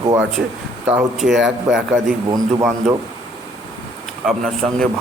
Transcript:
আছে, তা হচ্ছে এক বা একাধিক বন্ধুবান্ধব আপনার সঙ্গে।